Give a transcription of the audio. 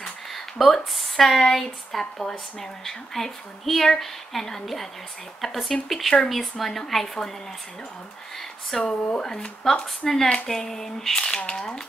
Both sides. Tapos, meron siyang iPhone here and on the other side. Tapos, yung picture mismo ng iPhone na nasa loob. So, unbox na natin siya.